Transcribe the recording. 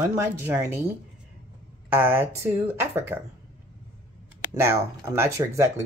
On my journey to Africa. Now, I'm not sure exactly